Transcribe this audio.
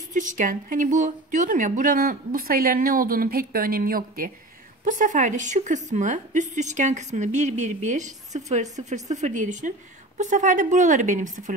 Üst üçgen, hani bu diyordum ya buranın bu sayıların ne olduğunun pek bir önemi yok diye. Bu sefer de şu kısmı, üst üçgen kısmını 1 1 1 0 0 0 diye düşünün. Bu sefer de buraları benim sıfırlar.